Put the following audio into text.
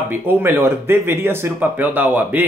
Ou melhor, deveria ser o papel da OAB.